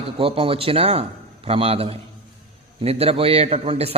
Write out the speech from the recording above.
కోపం వచ్చినా ప్రమాదమే. నిద్రపోయేటటువంటి.